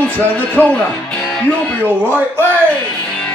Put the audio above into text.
Turn the corner. You'll be all right. Hey!